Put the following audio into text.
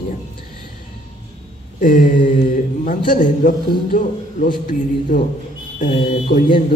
Mantenendo appunto lo spirito, cogliendo.